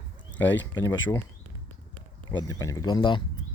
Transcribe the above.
Hej, Pani Basiu. Ładnie Pani wygląda.